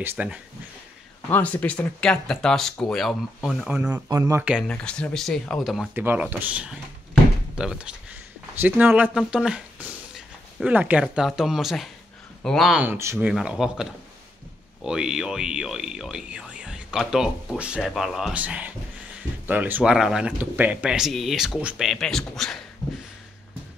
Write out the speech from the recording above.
Anssi pistänyt kättä taskuun ja on makeen näköistä. Se on vissiin automaattivalo tossa. Toivottavasti. Sitten ne on laittanut tonne yläkertaa tommosen lounge-myymälä. Oho, kato. Oi, oi, oi, oi, oi, oi. Kato, kun se valaasee. Toi oli suoraan lainattu PP6, PP6.